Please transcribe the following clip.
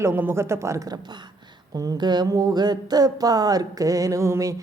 உங்கள் முகத்தை பார்க்கிறப்பா, உங்கள் முகத்தை பார்க்கணுமே.